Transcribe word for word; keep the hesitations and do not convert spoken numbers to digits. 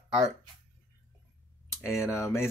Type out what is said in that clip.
art. And uh, amazing.